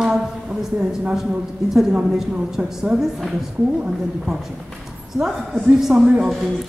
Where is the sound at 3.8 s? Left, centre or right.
Centre.